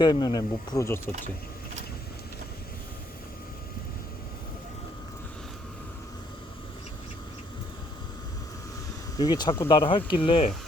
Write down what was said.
때문에 못 풀어줬었지. 여기 자꾸 나를 핥길래.